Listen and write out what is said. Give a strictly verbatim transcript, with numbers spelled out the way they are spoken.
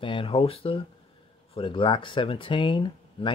Holster for the Glock seventeen.